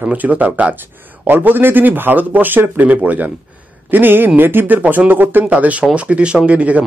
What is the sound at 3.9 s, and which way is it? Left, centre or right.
Speech, right.